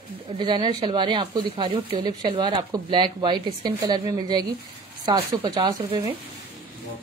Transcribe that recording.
Designer शलवारें आपको दिखा रही हूँ। ट्यूलिप शलवार आपको black white skin colour में मिल जाएगी 750 रुपए में।